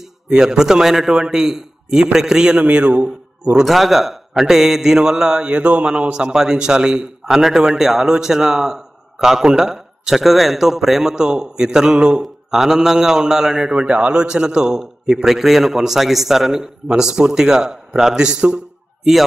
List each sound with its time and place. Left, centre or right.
0.3 s a man's voice: centre
2.6 s speech: right
3.6 s a man's voice: centre
5.6 s a man's voice: right